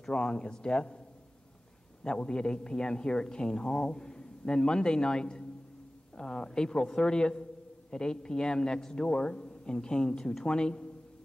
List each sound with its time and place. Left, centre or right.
0.0 s a man's voice: left
2.0 s a man's voice: left